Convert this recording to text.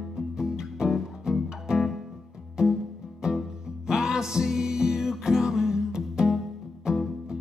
I see you coming.